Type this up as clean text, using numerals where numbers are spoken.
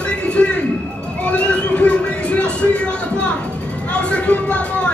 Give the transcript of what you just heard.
Mickey T, all the Liverpool crew, Mickey T, I'll see you at the back. How's the comeback, boy?